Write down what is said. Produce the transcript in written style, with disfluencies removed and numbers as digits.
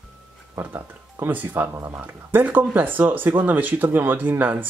Guardatela, come si fa a non amarla? Nel complesso, secondo me, ci troviamo dinanzi